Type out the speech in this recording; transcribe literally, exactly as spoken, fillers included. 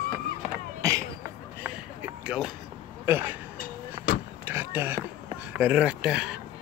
Here we go. Uh, da, da, da, da.